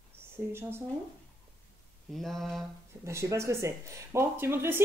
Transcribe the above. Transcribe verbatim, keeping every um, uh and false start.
C'est une chanson? Non. Ben, je sais pas ce que c'est. Bon, tu montes le.